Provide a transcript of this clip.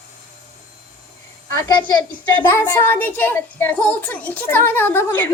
Arkadaşlar isterseniz Ben sadece Colt'un iki tane adamını.